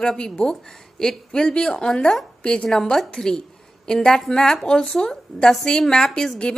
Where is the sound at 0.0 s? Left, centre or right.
Centre.